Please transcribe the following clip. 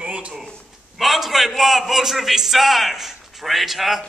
Moto. Montrez-moi votre visage, traitor.